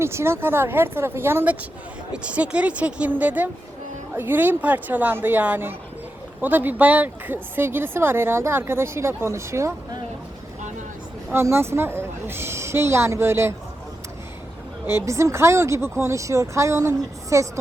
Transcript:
İçine kadar her tarafı yanında çiçekleri çekeyim dedim. Yüreğim parçalandı yani. O da bir bayağı sevgilisi var herhalde. Arkadaşıyla konuşuyor. Ondan sonra şey yani böyle bizim Kayo gibi konuşuyor. Kayo'nun ses.